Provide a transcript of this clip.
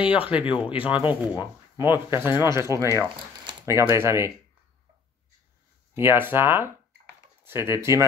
Meilleurs que les bio. Ils ont un bon goût, hein. Moi, personnellement, je les trouve meilleurs. Regardez, les amis. Il y a ça. C'est des petits.